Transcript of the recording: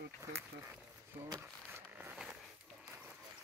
Co?